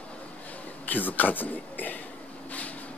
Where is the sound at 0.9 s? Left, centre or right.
Left.